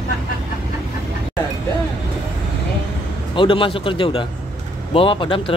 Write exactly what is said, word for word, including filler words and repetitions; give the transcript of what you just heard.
Ada. Oh, udah masuk kerja udah. Bawa apa dam?